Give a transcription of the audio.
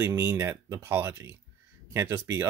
Mean that apology. Can't just be,